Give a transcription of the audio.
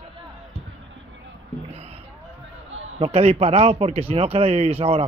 No os quedéis parados porque si no os quedáis ahora.